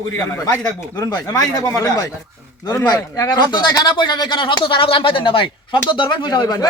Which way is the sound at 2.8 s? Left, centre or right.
Left.